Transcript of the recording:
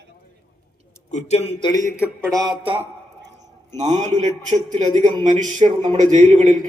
കുറ്റം തെളിയിക്കപ്പെടാത്ത 4 ലക്ഷത്തിലധികം മനുഷ്യർ നമ്മുടെ ജയിലുകളിൽ.